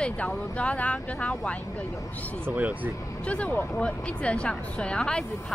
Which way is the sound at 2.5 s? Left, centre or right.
Right.